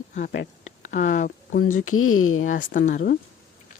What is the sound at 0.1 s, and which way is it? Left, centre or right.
Speech, left.